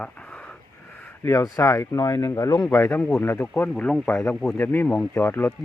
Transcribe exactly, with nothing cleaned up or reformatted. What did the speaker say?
เลี้ยวซ้ายอีกหน่อยหนึ่งก็ลงไปทั้งพุ่นแล้วทุกคนพุ่นลงไปทั้งพุ่นจะมีหม่องจอดรถ